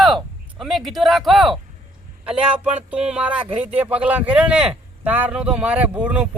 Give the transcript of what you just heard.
અમે કીધું રાખો. અલ્યા પણ તું મારા ઘરે તે પગલા કર્યો ને તારનું તો મારે બોરનું.